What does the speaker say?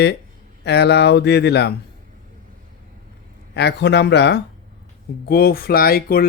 Allow দিয়ে দিলাম। এখন আমরা গো ফ্লাই করলে।